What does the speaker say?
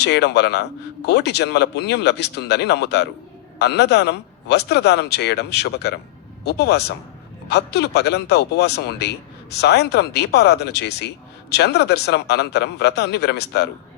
చేయడం వలన కోటి జన్మల పుణ్యం లభిస్తుందని నమ్ముతారు. అన్నదానం, వస్త్రదానం చేయడం శుభకరం. ఉపవాసం. భక్తులు పగలంతా ఉపవాసం ఉండి సాయంత్రం దీపారాధన చేసి చంద్రదర్శనం అనంతరం వ్రతాన్ని విరమిస్తారు.